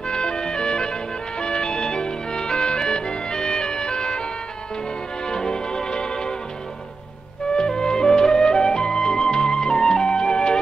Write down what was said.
(no speech)